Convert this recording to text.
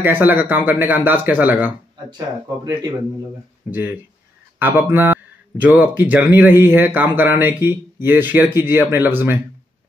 कैसा लगा काम करने का अंदाज, कैसा लगा? अच्छा, कोऑपरेटिव आदमी लोग हैं। जी, आप अपना जो आपकी जर्नी रही है काम कराने की, ये शेयर कीजिए अपने लफ्ज़ में।